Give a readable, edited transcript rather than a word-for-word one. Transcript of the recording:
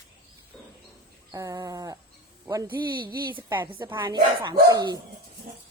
วันที่ 28 พฤษภานี้ก็3 ปี